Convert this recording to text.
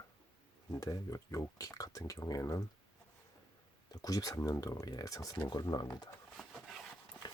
근데 요 킥 같은 경우에는 93년도에 생산된 걸로 나옵니다.